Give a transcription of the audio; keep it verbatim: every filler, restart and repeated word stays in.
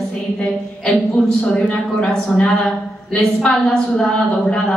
Aceite, el pulso de una corazonada, la espalda sudada doblada.